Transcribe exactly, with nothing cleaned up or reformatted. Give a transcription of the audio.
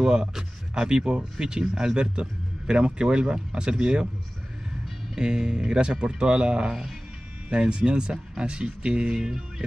A, a Pipo Fishing, a Alberto. Esperamos que vuelva a hacer video. Eh, gracias por toda la, la enseñanza. Así que.